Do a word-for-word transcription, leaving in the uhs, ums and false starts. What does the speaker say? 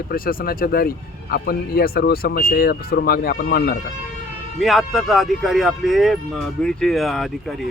प्रशासनाच्या दारी आपण या सर्व समस्या, या सर्व मागण्या आपण मांडणार का? मी आत्ताच अधिकारी, आपले म, बीडचे अधिकारी.